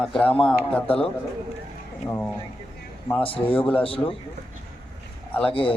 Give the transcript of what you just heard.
గ్రామ పెద్దలు, మా శ్రేయోభిలాషులు, అలాగే.